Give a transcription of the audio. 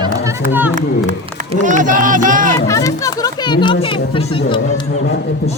제2경기 잘했어, 그렇게 해, 그렇게. FC 대 서울한 FC.